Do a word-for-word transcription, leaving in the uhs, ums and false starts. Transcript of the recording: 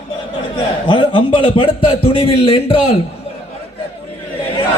அ- அம்பலப்படுத்த துணிவில்லை என்றால்.